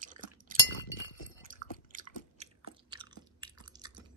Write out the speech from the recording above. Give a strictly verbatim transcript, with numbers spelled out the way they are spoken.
(no speech)